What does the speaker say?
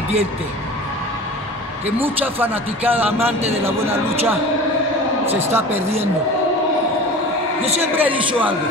Ambiente, que mucha fanaticada amante de la buena lucha se está perdiendo. Yo siempre he dicho algo.